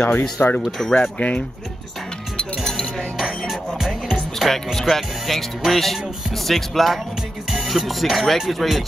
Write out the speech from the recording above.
How he started with the rap game. What's cracking, what's cracking? Gangsta Wish, the 6 Block, 666 Records right here.